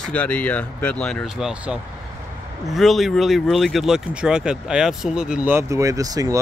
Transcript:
Got a bed liner as well. So really, really, really good looking truck. I absolutely love the way this thing looks.